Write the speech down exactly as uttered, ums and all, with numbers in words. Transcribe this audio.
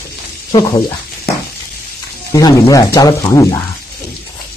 这可以啊，就像里面加了糖一样。